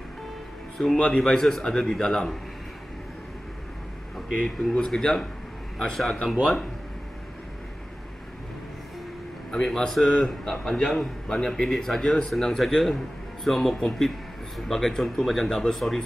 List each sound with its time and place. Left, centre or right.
0.7 s a man's voice: centre
4.7 s a man's voice: centre
9.5 s a man's voice: centre